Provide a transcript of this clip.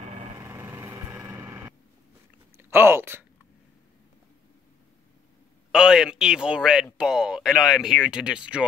Halt! I am Evil Red Ball, and I am here to destroy.